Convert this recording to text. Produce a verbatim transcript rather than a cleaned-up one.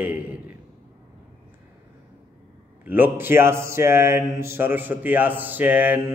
লক্ষ্মী আসছেন, সরস্বতী আসছেন।